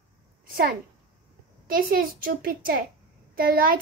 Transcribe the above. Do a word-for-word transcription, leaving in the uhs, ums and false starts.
Sun. This is Jupiter, the largest.